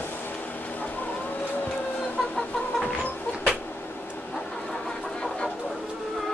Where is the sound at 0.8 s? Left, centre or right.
Left.